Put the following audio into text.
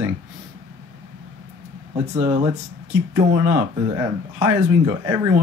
Let's keep going up as high as we can go. Everyone.